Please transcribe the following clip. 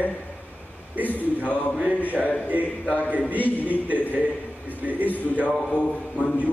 इस सुझाव में शायद एकता के बीज दिखते थे, इसलिए इस सुझाव को मंजूर।